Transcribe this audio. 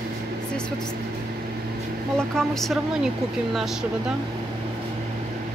Здесь вот молока мы все равно не купим нашего, да?